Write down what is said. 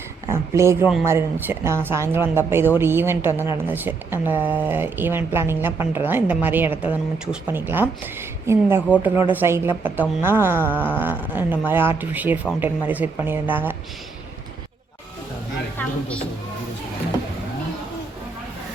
Play ground மாதிரி இருந்துச்சு. நான் சாயந்தரம் வந்தப்போ ஏதோ ஒரு ஈவெண்ட் வந்து நடந்துச்சு. அந்த ஈவெண்ட் பிளானிங்லாம் பண்ணுறதா இந்த மாதிரி இடத்த வந்து நம்ம சூஸ் பண்ணிக்கலாம். இந்த ஹோட்டலோட சைடில் பார்த்தோம்னா இந்த மாதிரி ஆர்டிஃபிஷியல் ஃபவுண்டன் மாதிரி செட் பண்ணியிருந்தாங்க.